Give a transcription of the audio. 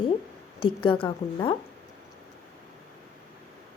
థిక్గా కాకుండా.